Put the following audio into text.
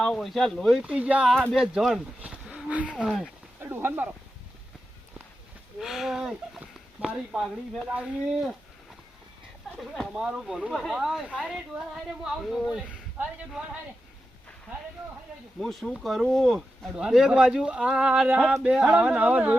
ઓછા લોહી પી ગયા આ બે જણ. ડુહાન મારો. એય, મારી પાઘડી ફેલાવી, તમારું ભલું થાય. હારે ડુહાન, હારે, હું આવું છું બોલે. હારે જો ડુહાન, હારે. હારે જો, હારે જો. હું શું કરું? એક બાજુ આ બે આવા નવા લોહી.